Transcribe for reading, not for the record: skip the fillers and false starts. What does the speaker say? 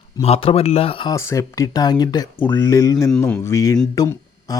മാത്രമല്ല, ആ സെപ്റ്റി ടാങ്കിന്റെ ഉള്ളിൽ നിന്നും വീണ്ടും ആ